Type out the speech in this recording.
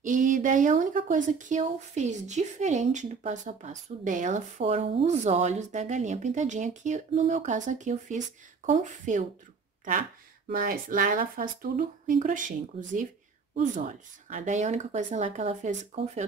E daí a única coisa que eu fiz diferente do passo a passo dela foram os olhos da Galinha Pintadinha, que no meu caso aqui eu fiz com feltro, tá? Mas lá ela faz tudo em crochê, inclusive os olhos. Daí a única coisa lá que ela fez com feltro.